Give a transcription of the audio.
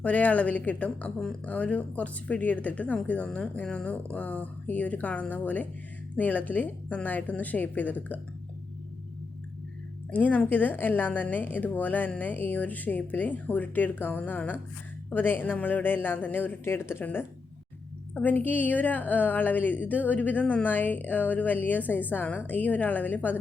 ഒരേ അളവിൽ കിട്ടും. അപ്പം ഒരു കുറച്ച് പിടിയെടുത്തിട്ട് നമുക്കിതൊന്ന് ഇങ്ങനെ ഒന്ന് ഈ ഒരു കാണുന്ന പോലെ നീളത്തിൽ നന്നായിട്ടൊന്ന് ഷേപ്പ് ചെയ്തെടുക്കുക. ഇനി നമുക്കിത് എല്ലാം തന്നെ ഇതുപോലെ തന്നെ ഈ ഒരു ഷേപ്പിൽ ഉരുട്ടിയെടുക്കാവുന്നതാണ്. അപ്പോൾ ദേ നമ്മളിവിടെ എല്ലാം തന്നെ ഉരുട്ടിയെടുത്തിട്ടുണ്ട്. അപ്പോൾ എനിക്ക് ഈ ഒരു അളവിൽ ഇത് ഒരുവിധം നന്നായി ഒരു വലിയ സൈസാണ്. ഈ ഒരു അളവിൽ.